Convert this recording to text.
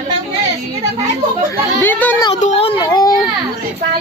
Dito na, doon, oh.